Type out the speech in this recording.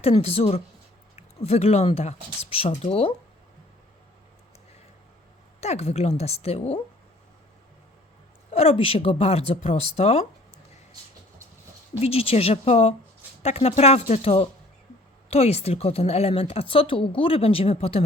Ten wzór wygląda z przodu. Tak wygląda z tyłu. Robi się go bardzo prosto. Widzicie, że tak naprawdę to jest tylko ten element, a co tu u góry będziemy potem